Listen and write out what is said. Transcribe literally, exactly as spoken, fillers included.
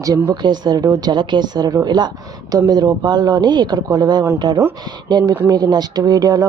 జంబుకేశ్వరుడు, జలకేశ్వరుడు, ఇలా తొమ్మిది రూపాల్లోని ఇక్కడ కొలువై ఉంటాడు. నేను మీకు మీకు నెక్స్ట్ వీడియోలో.